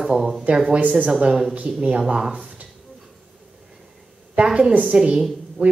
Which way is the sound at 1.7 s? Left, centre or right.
Right.